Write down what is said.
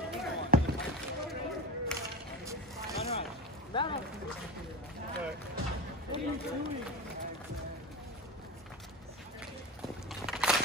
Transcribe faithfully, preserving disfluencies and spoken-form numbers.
What are you doing?